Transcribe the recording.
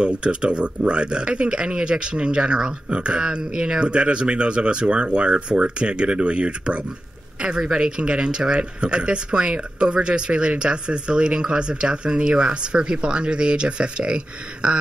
Will just override that? I think any addiction in general. Okay. You know, but that doesn't mean those of us who aren't wired for it can't get into a huge problem. Everybody can get into it. Okay. At this point, overdose-related deaths is the leading cause of death in the U.S. for people under the age of 50.